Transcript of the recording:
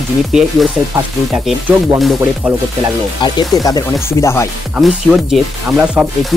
Jimmy pay yourself first রুলটাকে চোখ বন্ধ করে ফলো করতে লাগলো, আর এতে তাদের অনেক সুবিধা হয়। আমি শিওর যে আমরা সব একই।